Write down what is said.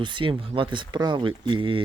Усім мати справи і.